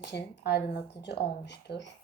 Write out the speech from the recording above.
Için aydınlatıcı olmuştur.